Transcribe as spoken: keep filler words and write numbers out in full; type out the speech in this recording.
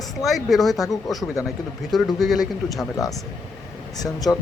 Slide বের হয়ে থাকুক, অসুবিধা নাই, কিন্তু ভিতরে ঢুকে গেলে কিন্তু ঝামেলা আছে। সেন্সর।